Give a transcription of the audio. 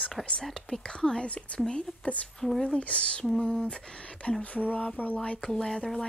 Corset because it's made of this really smooth kind of rubber-like leather-like.